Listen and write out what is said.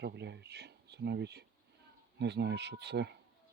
Управляючи. Це навіть не знаю, що це.